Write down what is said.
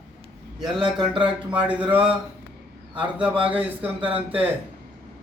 ಎಲ್ಲ ಕಾಂಟ್ರಾಕ್ಟ್ ಮಾಡಿದ್ರು ಅರ್ಧ ಭಾಗ ಇಸ್ಕೊಂತಾರಂತೆ.